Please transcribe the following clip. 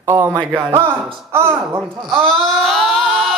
Oh my god. Ah, ah, long time. Ah!